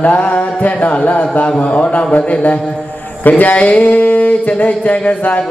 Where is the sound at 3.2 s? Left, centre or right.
Left.